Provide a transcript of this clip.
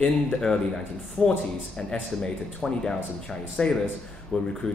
In the early 1940s, an estimated 20,000 Chinese sailors were recruited.